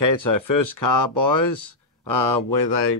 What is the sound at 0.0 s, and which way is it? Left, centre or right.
Speech, left.